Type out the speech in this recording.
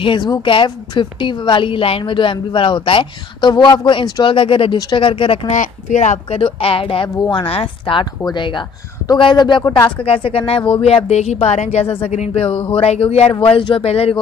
Facebook app 50 वाली line में जो MB वाला होता है, तो वो आपको इंस्टॉल करके रजिस्टर करके रखना है, फिर आपका जो ऐड है वो आना स्टार्ट हो जाएगा। तो गाइस अभी आपको टास्क कैसे करना है वो भी आप देख ही पा रहे हैं जैसा स्क्रीन पे हो रहा है, क्योंकि यार वॉइस जो है पहले।